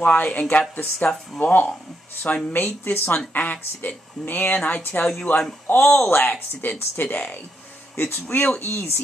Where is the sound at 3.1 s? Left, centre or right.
Left.